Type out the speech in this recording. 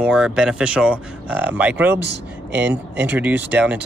More beneficial microbes introduced down into